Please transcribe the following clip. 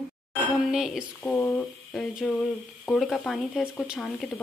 अब हमने इसको जो गुड़ का पानी था इसको छान के।